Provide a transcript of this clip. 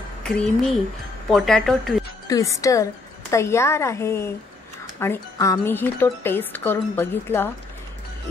Creamy potato twister तयार आहे आणि आम्हीही तो टेस्ट करून बघितला.